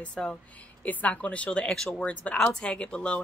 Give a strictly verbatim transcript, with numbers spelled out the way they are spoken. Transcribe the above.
So it's not going to show the actual words, but I'll tag it below.